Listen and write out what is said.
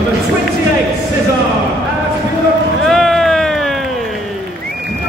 Number 28, Cesar Azpilicueta. Hey!